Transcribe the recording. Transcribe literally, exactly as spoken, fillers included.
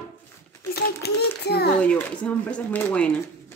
It's like glitter. No puedo yo. Esa empresa es muy buena.